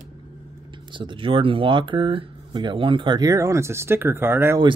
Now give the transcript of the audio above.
So the Jordan Walker, we got one card here. Oh, and it's a sticker card. I always